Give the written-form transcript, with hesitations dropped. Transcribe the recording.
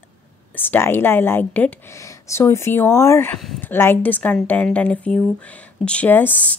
style. I liked it. So if you are like this content and if you just